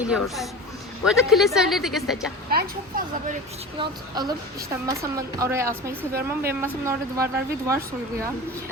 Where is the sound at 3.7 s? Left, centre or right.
Centre.